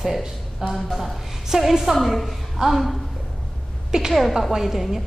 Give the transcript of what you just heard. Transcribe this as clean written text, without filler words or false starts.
Fit. So in summary, be clear about why you're doing it.